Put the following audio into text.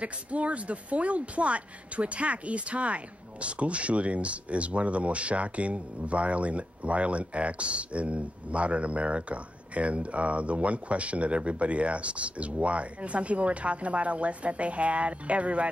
Explores the foiled plot to attack East High. School shootings is one of the most shocking, violent acts in modern America. And the one question that everybody asks is why. And some people were talking about a list that they had. Everybody.